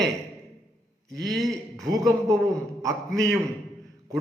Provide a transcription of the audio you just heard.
ഈ ഭൂകമ്പവും അഗ്നിയും.